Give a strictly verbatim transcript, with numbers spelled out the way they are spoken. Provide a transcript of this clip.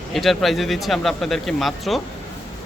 এটার প্রাইসে দিচ্ছি আমরা আপনাদেরকে মাত্র।